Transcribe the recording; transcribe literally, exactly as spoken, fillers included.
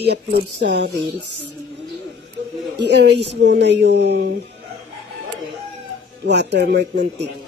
I-upload sa Reels, i-erase muna yung watermark ng TikTok.